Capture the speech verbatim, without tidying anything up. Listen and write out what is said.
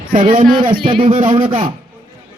सगळ्यांनी रस्त्यात उभे राहू नका.